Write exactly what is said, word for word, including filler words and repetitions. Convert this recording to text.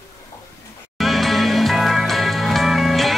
(no speech)